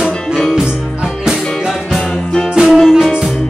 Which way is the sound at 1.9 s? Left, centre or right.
Centre.